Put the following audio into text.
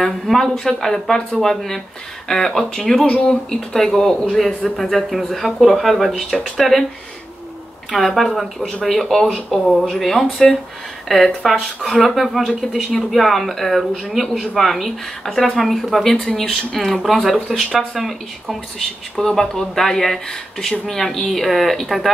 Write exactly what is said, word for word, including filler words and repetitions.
Maluszek, ale bardzo ładny odcień różu i tutaj go użyję z pędzelkiem z Hakuro H dwadzieścia cztery. Bardzo ładny ożywiający twarz, kolor. Powiem wam, że kiedyś nie lubiłam róży, nie używałam ich, a teraz mam ich chyba więcej niż bronzerów. Też czasem, jeśli komuś coś się jakiś podoba, to oddaję, czy się wymieniam i, i tak dalej.